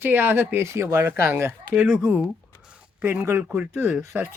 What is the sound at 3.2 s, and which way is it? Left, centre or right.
Speech, right.